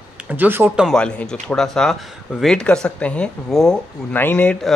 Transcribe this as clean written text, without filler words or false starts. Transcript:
जो short term वाले हैं, जो थोड़ा सा वेट कर सकते हैं, वो 98।